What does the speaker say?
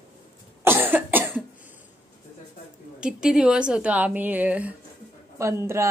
किती दिवस होतो आम्ही? 15.